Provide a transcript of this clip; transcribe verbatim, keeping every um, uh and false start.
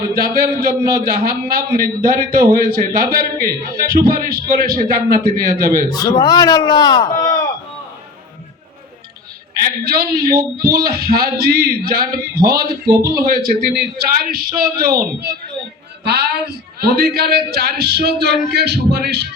যাদের জন্য জাহান্নাম নির্ধারিত হয়েছে তাদেরকে সুপারিশ করে সে জান্নাতে নিয়ে যাবে। সুবহানাল্লাহ। একজন মকবুল হাজি যার হজ কবুল হয়েছে, তিনি চারশো জন, তার অধিকারে চারশো জনকে সুপারিশ।